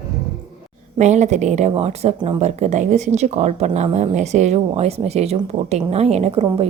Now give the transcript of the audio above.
மேலே தெரிகிற வாட்ஸ்அப் நம்பருக்கு தயவு செஞ்சு கால் பண்ணாமல் மெசேஜும் வாய்ஸ் மெசேஜும் போட்டிங்கன்னா எனக்கு ரொம்ப.